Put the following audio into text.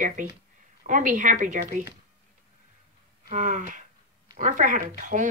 Jeffy. I want to be happy, Jeffy. I wonder if I had a tone.